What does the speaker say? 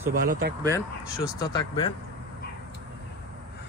তো ভালো থাকবেন, সুস্থ থাকবেন।